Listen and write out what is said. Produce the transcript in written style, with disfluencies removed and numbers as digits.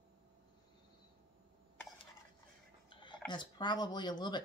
That's probably a little bit